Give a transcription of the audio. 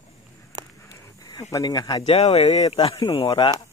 Mending ngahaja we eta nu ngora.